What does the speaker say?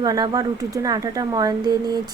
বানাবো। রুটির জন্য আটাটা ময়ান দিয়ে নিয়েছি।